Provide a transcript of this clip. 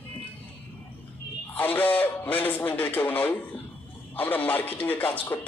আমরা ম্যানেজমেন্টের কেউ নই, আমরা মার্কেটিংয়ে কাজ করতে।